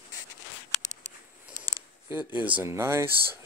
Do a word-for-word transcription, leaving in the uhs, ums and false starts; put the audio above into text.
It is a nice